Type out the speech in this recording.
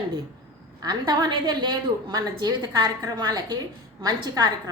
అండి. అందం అనేదే లేదు మన జీవిత కార్యక్రమాలకి, మంచి కార్యక్రమం.